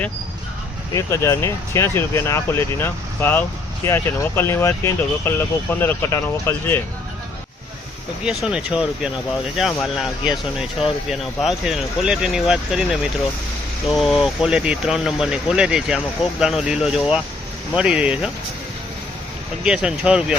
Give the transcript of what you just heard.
1086 રૂપિયાના આ ક્વોલિટીના ભાવ થયા છે. અને વકલની વાત કરીએ તો વકલ લગભગ 15 કટાનો વકલ છે. 1106 રૂપિયાના ભાવ છે. આ માલના 1106 રૂપિયાના ભાવ છે. અને ક્વોલિટીની વાત કરીને મિત્રો, તો ક્વોલિટી 3 નંબરની ક્વોલિટી છે. આમાં કોક દાણો લીલો જોવા મળી રહ્યો છે. 1106 રૂપિયા.